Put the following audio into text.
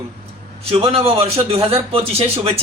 শুভ নববর্ষ 2025-এর শুভেচ্ছা।